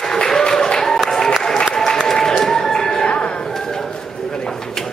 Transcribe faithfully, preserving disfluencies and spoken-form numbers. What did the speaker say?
Yeah.